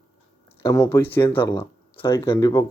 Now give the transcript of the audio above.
நம்ம போய் சேர்ந்துடலாம். சாய் கண்டிப்பாக.